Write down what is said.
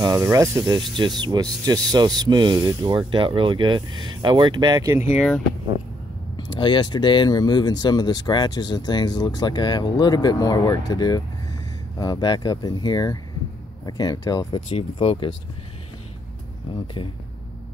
The rest of this just was just so smooth. It worked out really good. I worked back in here yesterday and removing some of the scratches and things. It looks like I have a little bit more work to do back up in here. I can't tell if it's even focused. Okay.